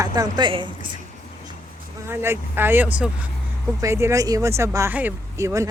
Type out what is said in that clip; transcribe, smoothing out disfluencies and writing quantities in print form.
Batang to eh. Mga nag-ayaw. So, kung pwede lang iwan sa bahay, iwan.